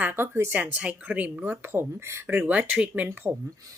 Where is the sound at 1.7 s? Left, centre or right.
Right.